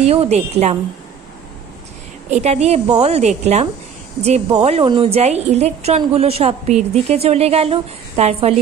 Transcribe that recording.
দিয়েও দেখলাম, এটা দিয়ে বল দেখলাম যে বল অনুযায়ী ইলেকট্রনগুলো সব পির দিকে চলে গেল, তার ফলে।